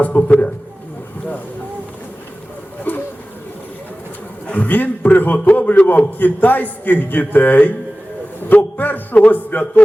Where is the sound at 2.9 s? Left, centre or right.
Left.